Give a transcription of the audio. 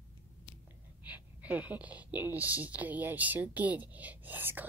This is going out so good. This is going.